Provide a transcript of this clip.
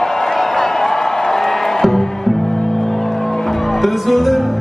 There's a little.